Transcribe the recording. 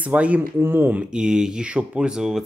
Своим умом и еще пользоваться.